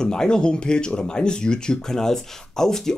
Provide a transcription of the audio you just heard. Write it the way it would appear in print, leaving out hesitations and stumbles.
Von meiner Homepage oder meines YouTube Kanals auf die